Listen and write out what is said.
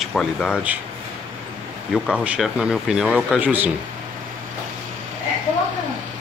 Qualidade. E o carro-chefe, na minha opinião, é o cajuzinho.